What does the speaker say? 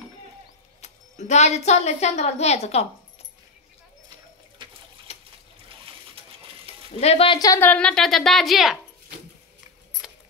दाजी चाललंय चंद्राला धुयाचं काम. लय बाय चंद्राला नटाच्या दाजी.